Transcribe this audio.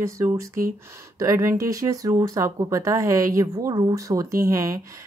Roots की। तो adventitious roots आपको पता है ये वो रूट्स होती हैं।